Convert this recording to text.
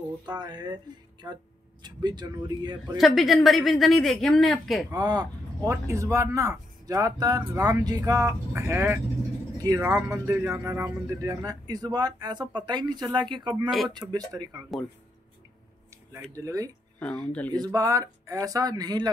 होता है क्या 26 जनवरी है, 26 जनवरी भी तो नहीं देखी हमने आपके। हाँ, और इस बार ना ज्यादातर राम जी का है कि राम मंदिर जाना, राम मंदिर जाना। इस बार ऐसा पता ही नहीं चला कि कब मैं वो 26 तारीख आ गई। बोल। लाइट जल गई। हाँ, जल गई। इस बार ऐसा नहीं लगा।